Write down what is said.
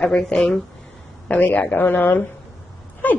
Everything that we got going on. Hi,